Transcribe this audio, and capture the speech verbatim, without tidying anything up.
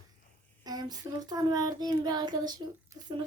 Em, sınıftan verdiğim bir arkadaşım sınıf.